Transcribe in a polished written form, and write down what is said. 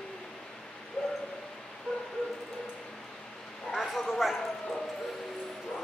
Hansel, go right.